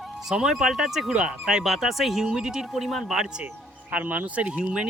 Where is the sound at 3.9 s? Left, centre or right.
Right.